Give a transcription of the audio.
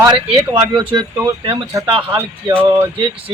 1 વાગ્યો છે, તો તેમ છતાં હાલ જે.